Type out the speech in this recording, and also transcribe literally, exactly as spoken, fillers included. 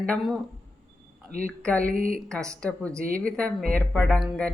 గండముల్కలిగి కష్టపు జీవిత మేర్పడంగ.